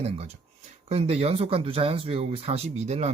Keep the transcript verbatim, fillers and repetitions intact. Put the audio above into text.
거죠. 그런데 연속한 두 자연수의 곱이 사십이 되려면.